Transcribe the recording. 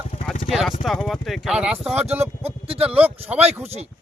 আজকে রাস্তা হওয়াতে আর রাস্তা হওয়ার জন্য প্রতিটা লোক সবাই খুশি।